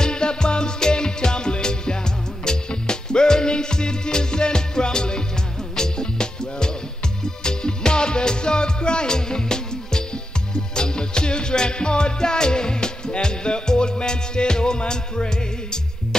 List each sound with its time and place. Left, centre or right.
0.0 s music: left